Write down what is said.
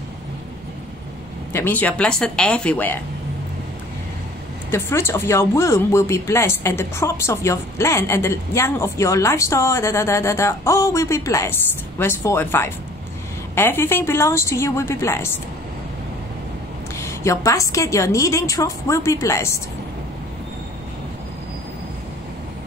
That means you are blessed everywhere. The fruit of your womb will be blessed, and the crops of your land and the young of your livestock, da, da, da, da, da, all will be blessed. Verse 4 and 5. Everything belongs to you will be blessed. Your basket, your kneading trough will be blessed.